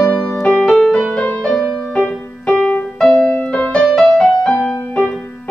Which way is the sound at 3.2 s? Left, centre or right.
Left.